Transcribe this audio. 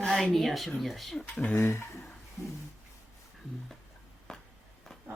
Aynı yaşım yaş. İyi.